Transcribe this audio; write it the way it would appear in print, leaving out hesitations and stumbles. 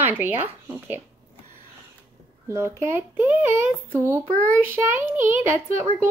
Laundry, yeah? Okay. Look at this, super shiny. That's what we're going.